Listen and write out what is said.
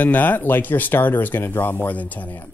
Than that, like your starter is going to draw more than 10 amps.